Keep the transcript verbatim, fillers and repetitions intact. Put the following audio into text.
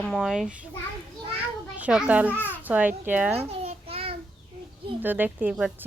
সময় সকাল ছয়টা। তো দেখতেই পাচ্ছি।